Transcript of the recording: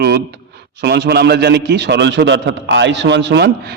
সুদ সমান সমান আমরা জানি কি সরল সুদ, অর্থাৎ আই সমান সমান